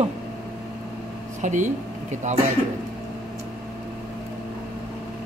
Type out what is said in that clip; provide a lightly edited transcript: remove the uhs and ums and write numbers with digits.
살이 이렇게 나와줘야 돼요.